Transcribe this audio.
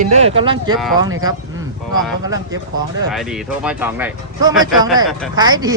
เด้อกำลังเก็บของนี่ครับน้องผมกำลังเก็บของเด้อ ขายดีโทรมาจองได้ โทรมาจองได้ ขายดี